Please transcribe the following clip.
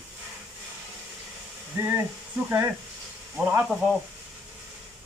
دي إيه؟ سوكه اهي، منعطف اهو.